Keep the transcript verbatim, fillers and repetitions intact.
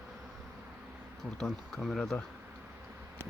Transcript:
Buradan kamerada.